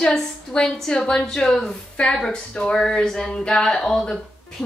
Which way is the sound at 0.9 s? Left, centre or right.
Centre.